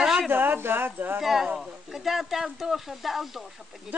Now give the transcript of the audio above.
Да, да, да, да. Когда да алдоша, да алдоша.